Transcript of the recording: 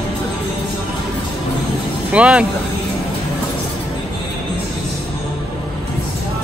Come on.